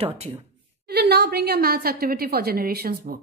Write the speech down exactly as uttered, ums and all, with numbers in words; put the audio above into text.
taught you. Children, now bring your maths activity for generations book.